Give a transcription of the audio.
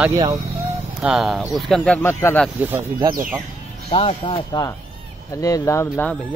आगे आओ। हाँ, उसके अंदर मत चला, देखो इधर देखो, का का का, अरे लाम लाम भैया।